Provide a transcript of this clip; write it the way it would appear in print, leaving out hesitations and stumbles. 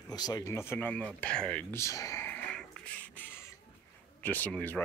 Looks like nothing on the pegs. Just some of these.